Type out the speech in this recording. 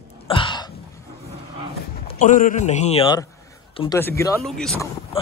अरे अरे अरे नहीं यार, तुम तो ऐसे गिरा लोगे इसको।